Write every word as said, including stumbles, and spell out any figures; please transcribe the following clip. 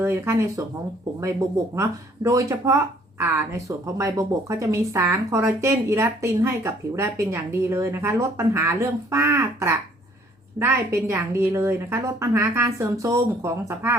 ยนะคะในส่วนของผงใบบัวบกเนาะโดยเฉพาะอ่าในส่วนของใบบัวบกเขาจะมีสารคอลลาเจนอีลาสตินให้กับผิวได้เป็นอย่างดีเลยนะคะ ลดปัญหาเรื่องฝ้ากระ ได้เป็นอย่างดีเลยนะคะ ลดปัญหาการเสื่อมโทรมของสภาพ